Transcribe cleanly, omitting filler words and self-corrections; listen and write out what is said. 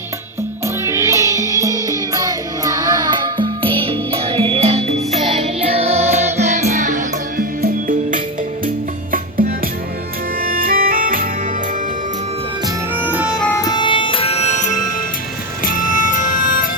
ഉള്ളിൽ വന്നാൽ എന്നുള്ളം സ്വർലോകമാകും.